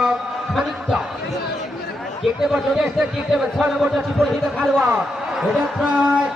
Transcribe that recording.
খানিকটা কিক নেবার জন্য এসেছেন, কিক নেবেন 6 নম্বর যাচ্ছি পরিচিত খেলোয়াড়। এযাত্রায়।